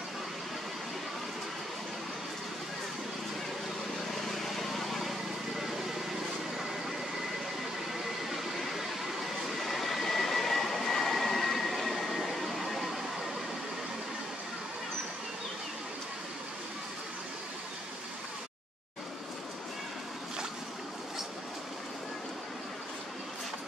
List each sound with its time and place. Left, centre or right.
4.1 s vehicle: centre
8.3 s vehicle: centre